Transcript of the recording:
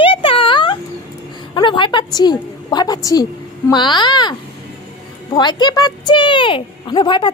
তা আমরা ভয় পাচ্ছি, ভয় পাচ্ছি মা, ভয় কে পাচ্ছে? আমরা ভয় পাচ্ছি।